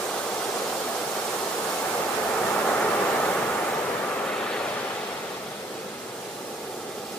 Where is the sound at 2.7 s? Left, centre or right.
Centre.